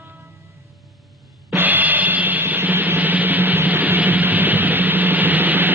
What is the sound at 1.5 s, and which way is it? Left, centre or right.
Drum, right.